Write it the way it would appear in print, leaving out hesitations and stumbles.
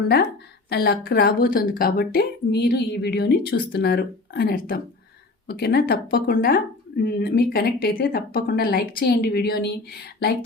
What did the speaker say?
Luck రాబోతుంది కాబట్టి మీరు ఈ వీడియోని చూస్తున్నారు అని అర్థం. ఓకేనా? తప్పకుండా మీకు కనెక్ట్ అయితే తప్పకుండా లైక్ చేయండి వీడియోని. లైక్.